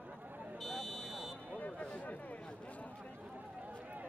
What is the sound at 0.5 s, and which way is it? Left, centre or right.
Buzzer, centre.